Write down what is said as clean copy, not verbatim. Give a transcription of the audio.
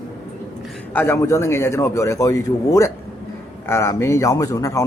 အဲကြောင့်မို့ကျွန်တော်ငယ်ငယ်ကျွန်တော်ပြောတယ်ကော်ရည်ချိုဖို့တဲ့အဲ့ဒါမင်းရောင်းမဆို2000။